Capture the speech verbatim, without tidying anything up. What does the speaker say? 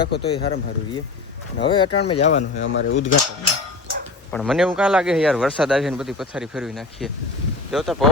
રાખો તો એ હારામાં હારું રહીએ. અને હવે અટાણમાં જવાનું છે અમારે ઉદ્ઘાટન. પણ મને એવું કાં લાગે છે યાર, વરસાદ આવે ને બધી પથારી ફેરવી નાખીએ. જો તો.